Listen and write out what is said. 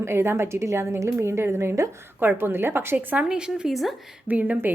എഴുതാൻ പറ്റിയിട്ടില്ല എന്നുണ്ടെങ്കിലും വീണ്ടും എഴുതുന്നതുകൊണ്ട് കുഴപ്പമൊന്നുമില്ല. പക്ഷേ എക്സാമിനേഷൻ ഫീസ് വീണ്ടും പേ.